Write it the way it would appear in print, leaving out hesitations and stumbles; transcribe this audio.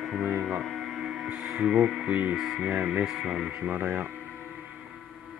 この映画、すごくいいですね。メスナーのヒマラヤ。